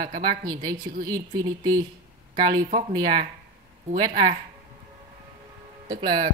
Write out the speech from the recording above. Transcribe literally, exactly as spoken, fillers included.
Các bác nhìn thấy chữ Infinity California u ét a, tức là.